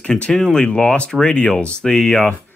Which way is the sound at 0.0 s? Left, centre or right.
Centre.